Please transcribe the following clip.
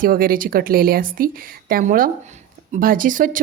वगैरे चिकटलेली असती, त्यामुळं भाजी स्वच्छ.